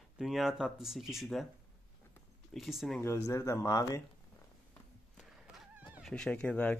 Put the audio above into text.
Dünya tatlısı ikisi de. İkisinin gözleri de mavi. Şu şekilde.